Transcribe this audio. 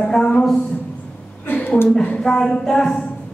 Sacamos unas cartas.